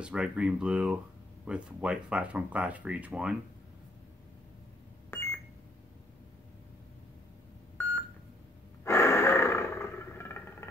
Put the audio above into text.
Red, green, blue with white Flashstorm Clash for each one.